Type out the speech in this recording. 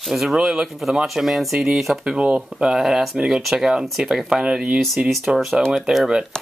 I was really looking for the Macho Man CD. A couple people had asked me to go check out and see if I could find it at a used CD store, so I went there, but